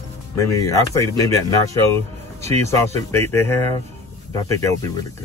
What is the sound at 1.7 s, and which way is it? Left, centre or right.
Speech, centre.